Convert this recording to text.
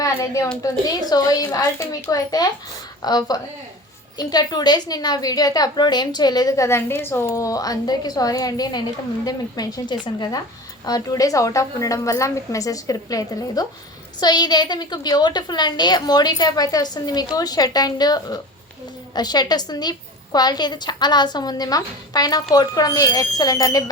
అనేది ఉంటుంది. సో ఇవాళ మీకు అయితే ఇంకా 2 డేస్ నిన్న వీడియో అయితే అప్లోడ్ ఏం చేయలేదు కదండి. సో అందరికీ సారీ అండి. నేనైతే ముందే మీకు మెన్షన్ చేశాను కదా, 2 days out of ఉండడం వల్ల మీకు మెసేజ్కి రిప్లై అయితే లేదు. సో ఇదైతే మీకు బ్యూటిఫుల్ అండి, మోడీ టైప్ అయితే వస్తుంది మీకు. Shirt and shirt వస్తుంది. క్వాలిటీ అయితే చాలా అవసరం ఉంది మ్యామ్. పైన కోట్ కూడా మీ ఎక్సలెంట్ అండి.